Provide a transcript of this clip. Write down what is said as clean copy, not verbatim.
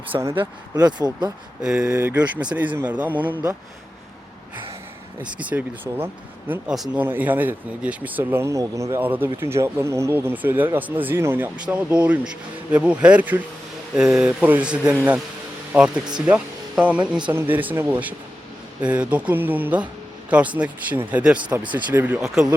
Hapishanede Blofeld'la görüşmesine izin verdi ama onun da eski sevgilisi olanın aslında ona ihanet ettiğini, geçmiş sırlarının olduğunu ve aradığı bütün cevapların onda olduğunu söyleyerek aslında zihin oyunu yapmıştı ama doğruymuş. Ve bu Herkül projesi denilen artık silah tamamen insanın derisine bulaşıp dokunduğunda karşısındaki kişinin hedefsi tabii seçilebiliyor. Akıllı.